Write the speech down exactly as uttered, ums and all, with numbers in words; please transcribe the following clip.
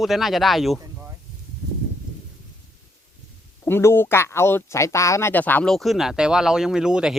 แต่น่าจะได้อยู่ ผมดูกะเอาสายตาก็น่าจะสามโลขึ้นอ่ะ แต่ว่าเรายังไม่รู้แต่เห็น